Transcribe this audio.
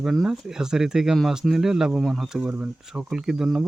না, হ্যাচারি থেকে মাছ নিলে লাভবান হতে পারবেন। সকলকে ধন্যবাদ।